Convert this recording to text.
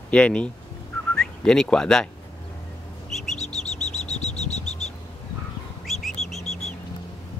Vieni, vieni qua, dai.